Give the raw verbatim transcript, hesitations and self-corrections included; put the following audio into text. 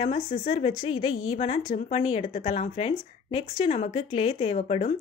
நம்ம சிசர் வச்சு இதை ஈவனாக ட்ரிம் பண்ணி எடுத்துக்கலாம் ஃப்ரெண்ட்ஸ். நெக்ஸ்ட்டு நமக்கு க்ளே தேவைப்படும்.